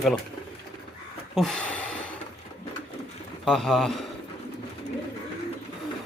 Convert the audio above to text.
ফেলো। উফ, আহা।